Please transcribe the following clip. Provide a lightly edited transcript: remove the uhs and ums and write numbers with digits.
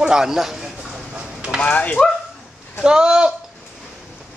Wala na. Kumain. Tok!